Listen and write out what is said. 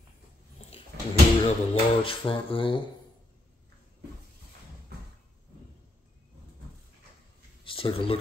And here we have a large front room. Let's take a look.